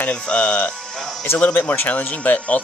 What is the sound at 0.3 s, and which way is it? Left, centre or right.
Speech, left.